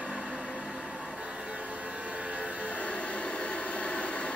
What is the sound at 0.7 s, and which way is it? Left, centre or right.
Vehicle, right.